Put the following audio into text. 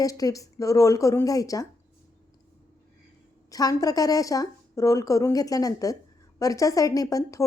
या strips role करून घ्यायच्या. छान प्रकारे अशा रोल करून घेतल्यानंतर वरच्या साईडने पण.